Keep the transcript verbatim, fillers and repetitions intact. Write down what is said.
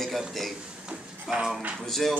Update. Um, Brazil.